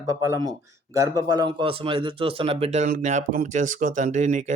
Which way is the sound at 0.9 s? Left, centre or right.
Centre.